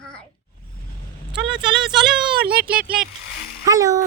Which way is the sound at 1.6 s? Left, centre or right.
Centre.